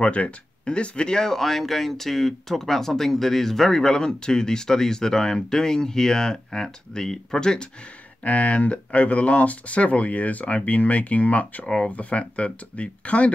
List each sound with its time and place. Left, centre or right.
0.0 s speech: left
8.2 s speech: left
11.6 s speech: left
11.9 s speech: left